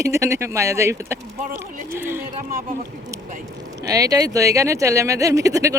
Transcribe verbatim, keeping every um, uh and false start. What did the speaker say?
জানে মায়া যাইবে। বড় হলে ছেলে মেয়েরা মা বাবাকে গুড বাই। এইটাই তো, এখানে ছেলে মেয়েদের ভিতরে।